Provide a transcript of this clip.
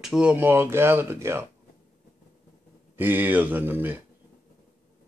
Two or more are gathered together, he is in the midst.